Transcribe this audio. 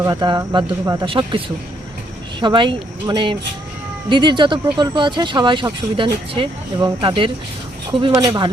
ভাতা, বার্ধক্য ভাতা সব কিছু সবাই মানে দিদির যত প্রকল্প আছে সবাই সব সুবিধা নিচ্ছে এবং তাদের খুবই মানে ভালো।